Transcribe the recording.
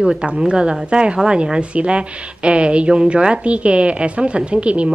要抌噶啦，即係可能有陣時咧，用咗一啲嘅深層清潔面膜。